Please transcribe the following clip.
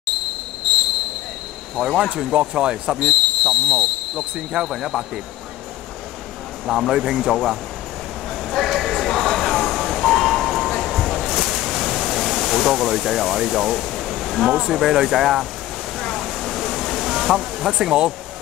台灣全國賽10月15號，綠線 Kelvin 100碟，男女拼組啊！好多個女仔又話呢組，唔好輸俾女仔啊！黑色帽。